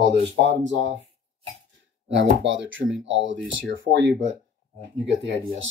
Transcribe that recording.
All those bottoms off. And I won't bother trimming all of these here for you, but you get the idea.